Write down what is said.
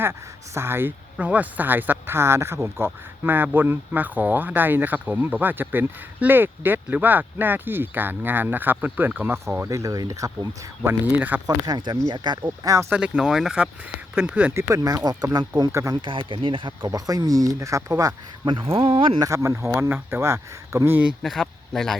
สาย เราว่าสายศรัทธานะครับผม ก็มาบนมาขอได้นะครับผม บ่ว่าจะเป๋นเลขเด็ดหรือว่าหน้าตี้ก๋านงานนะครับ เปื้อนๆ ก็มาขอได้เลยนะครับผม วันนี้นะครับค่อนข้างจะมีอากาศอบอ้าวสักเล็กน้อยนะครับ เพื่อนๆ ตี้เปิ้นมาออกก๋ำลังกงก๋ำลังกายกั๋นนี่นะครับ ก็บ่ค่อยมีนะครับ เพราะว่ามันฮ้อนนะครับ มันฮ้อนเนาะ แต่ว่าก็มีนะครับ หลายๆ